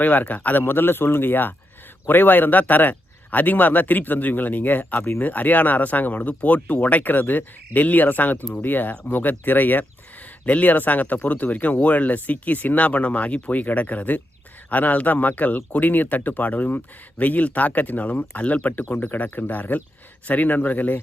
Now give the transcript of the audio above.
குறைவாக இருக்கா? அதை முதல்ல சொல்லுங்கய்யா. குறைவாக இருந்தால் தரேன், அதிகமாக இருந்தால் திருப்பி தந்துடுவீங்களா நீங்கள் அப்படின்னு ஹரியானா அரசாங்கமானது போட்டு உடைக்கிறது டெல்லி அரசாங்கத்தினுடைய முகத்திரையை. டெல்லி அரசாங்கத்தை பொறுத்த வரைக்கும் ஊழலில் சிக்கி சின்னாபண்ணமாகி போய் கிடக்கிறது. அதனால தான் மக்கள் குடிநீர் தட்டுப்பாடும் வெயில் தாக்கத்தினாலும் அல்லல் பட்டு கொண்டு கிடக்கின்றார்கள். சரி நண்பர்களே.